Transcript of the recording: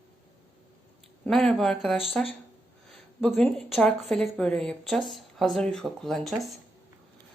Merhaba arkadaşlar. Bugün çarkıfelek böreği yapacağız. Hazır yufka kullanacağız.